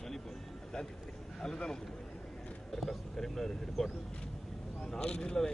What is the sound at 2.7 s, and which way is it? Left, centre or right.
Speech, centre.